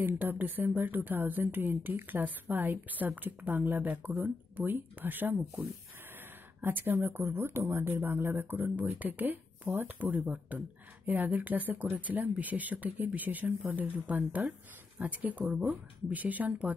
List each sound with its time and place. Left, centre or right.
0.0 s speech: right
6.6 s speech: right